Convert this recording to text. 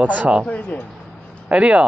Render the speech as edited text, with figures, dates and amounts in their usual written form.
我操！哎，你哦。